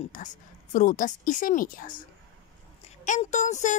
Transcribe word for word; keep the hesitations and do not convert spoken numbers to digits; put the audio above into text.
Frutas y semillas. Entonces,